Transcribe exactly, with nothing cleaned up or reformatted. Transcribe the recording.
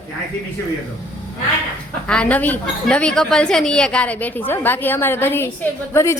ત્યાંથી નીચે વહી જાઓ. હા, નવી નવી કપલ છે ને એ કારે બેઠી છે. બાકી અમારે બધી બધી.